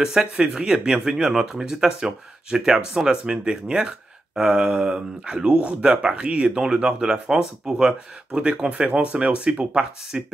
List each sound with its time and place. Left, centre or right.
0.0 s speech: centre